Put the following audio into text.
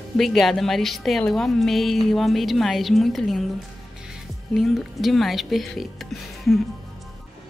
Obrigada, Maristela, eu amei demais, muito lindo. Lindo demais, perfeito.